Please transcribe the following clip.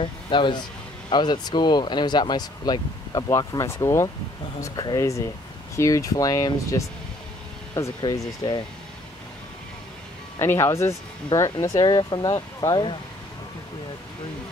I was at school, and it was at my, like, a block from my school. It was crazy. Huge flames, just, that was the craziest day. Any houses burnt in this area from that fire? Yeah, I think we had three.